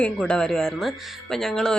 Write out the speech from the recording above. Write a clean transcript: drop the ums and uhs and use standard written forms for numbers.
കൂടെ വരുമായിരുന്നു. അപ്പം ഞങ്ങൾ.